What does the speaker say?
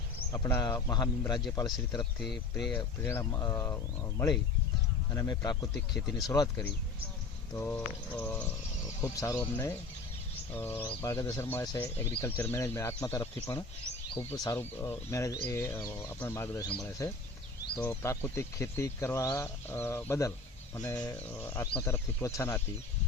આપણા મહામહિમ રાજ્યપાલ શ્રી તરફથી પ્રેરણા મળી અને મેં પ્રાકૃતિક ખેતીની શરૂઆત કરી, તો ખૂબ સારું અમને માર્ગદર્શન મળે છે. એગ્રીકલ્ચર મેનેજમેન્ટ આત્મા તરફથી પણ ખૂબ સારું મેનેજ એ આપણને માર્ગદર્શન મળે છે. તો પ્રાકૃતિક ખેતી કરવા બદલ મને આત્મા તરફથી પ્રોત્સાહન આપી.